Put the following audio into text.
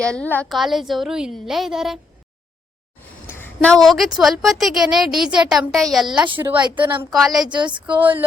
ಎಲ್ಲ ಕಾಲೇಜವರು ಇಲ್ಲೇ ಇದ್ದಾರೆ. ನಾವು ಹೋಗಿದ್ ಸ್ವಲ್ಪ ಹೊತ್ತಿಗೆನೆ DJ ಟಮಟೆ ಎಲ್ಲ ಶುರುವಾಯಿತು. ನಮ್ಮ ಕಾಲೇಜು, ಸ್ಕೂಲು.